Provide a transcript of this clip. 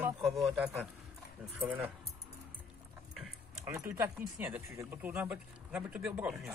Była taka schowana. Ale tu i tak nic nie da, Krzysiek, bo tu nawet tobie obrotu nie.